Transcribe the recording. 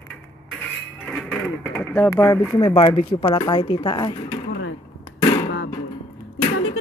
But the barbecue, may barbecue pala tayo, tita ay. Correct. Baboy. Tita, halika.